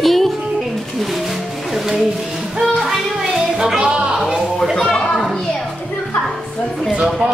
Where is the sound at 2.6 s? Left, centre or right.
Centre; by 4.1 s right.